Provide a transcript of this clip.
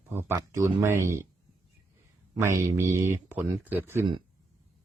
พอปรับจูนไม่มีผลเกิดขึ้น